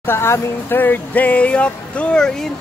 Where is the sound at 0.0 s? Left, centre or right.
Left.